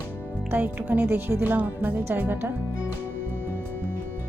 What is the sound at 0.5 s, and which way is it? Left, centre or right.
Speech, right.